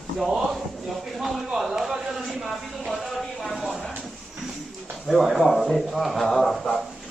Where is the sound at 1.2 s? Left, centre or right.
Centre.